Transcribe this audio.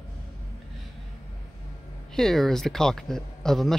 Here is the cockpit of a